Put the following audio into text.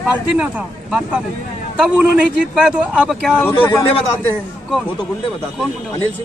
Party में था, भाजपा में, तब उन्होंने नहीं जीत पाए, तो अब क्या? वो तो गुंडे बताते हैं। कौन? वो तो गुंडे बताते हैं। अनिल सिंह।